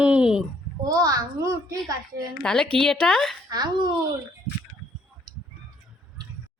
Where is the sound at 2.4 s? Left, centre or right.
Centre.